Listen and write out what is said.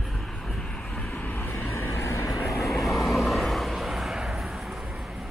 (no speech)